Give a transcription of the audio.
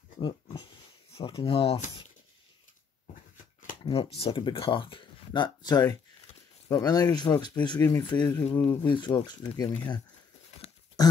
Oh, fucking off. Nope, suck a big cock. Not, sorry. But my language, folks, please forgive me, please, please, please, folks, forgive me. Yeah.